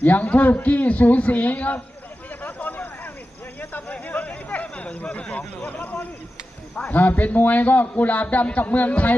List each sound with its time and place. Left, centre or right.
0.0 s a man's voice: left
2.4 s a sound: left
5.1 s a man's voice: left